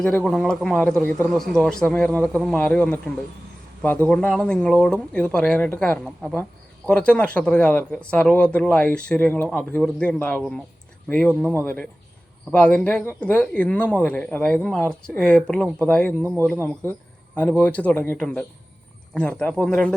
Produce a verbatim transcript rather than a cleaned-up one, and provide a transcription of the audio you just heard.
ചെറിയ ഗുണങ്ങളൊക്കെ മാറി തുടങ്ങി. ഇത്രയും ദിവസം ദോഷസമയമായിരുന്നു, അതൊക്കെ ഒന്ന് മാറി വന്നിട്ടുണ്ട്. അപ്പോൾ അതുകൊണ്ടാണ് നിങ്ങളോടും ഇത് പറയാനായിട്ട് കാരണം. അപ്പം കുറച്ച് നക്ഷത്ര ജാതകർക്ക് സർവ്വത്തിലുള്ള ഐശ്വര്യങ്ങളും അഭിവൃദ്ധി ഉണ്ടാകുന്നു മെയ് ഒന്ന് മുതൽ. അപ്പോൾ അതിന്റെ ഇത് ഇന്ന് മുതൽ, അതായത് മാർച്ച് ഏപ്രിൽ മുപ്പതായി ഇന്ന് മുതൽ നമുക്ക് അനുഭവിച്ച് തുടങ്ങിയിട്ടുണ്ട് നേരത്തെ. അപ്പോൾ ഒന്ന് രണ്ട്.